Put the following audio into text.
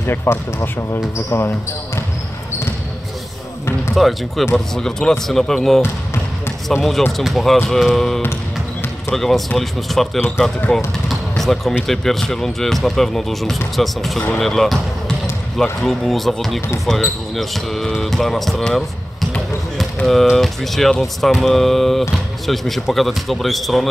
Dwie kwarty w waszym wykonaniu. Tak, dziękuję bardzo za gratulacje. Na pewno sam udział w tym pucharze, którego awansowaliśmy z czwartej lokaty po znakomitej pierwszej rundzie, jest na pewno dużym sukcesem, szczególnie dla klubu, zawodników, a jak również dla nas trenerów. Oczywiście jadąc tam chcieliśmy się pokazać z dobrej strony.